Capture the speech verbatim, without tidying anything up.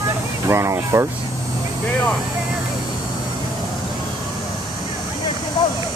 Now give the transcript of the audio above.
Run on first.